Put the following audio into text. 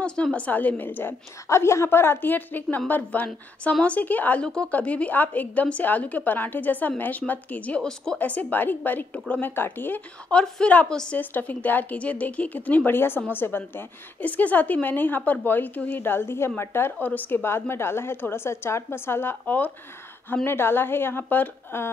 उसमें मसाले मिल जाए। अब यहाँ पर आती है ट्रिक नंबर 1। समोसे के आलू को कभी भी आप एकदम से आलू के पराठे जैसा मैश मत कीजिए, उसको ऐसे बारीक बारीक टुकड़ों में काटिए और फिर आप उससे स्टफिंग तैयार कीजिए। देखिए कितनी बढ़िया समोसे बनते हैं। इसके साथ ही मैंने यहाँ पर बॉईल की हुई डाल दी है मटर और उसके बाद में डाला है थोड़ा सा चाट मसाला और हमने डाला है यहाँ पर।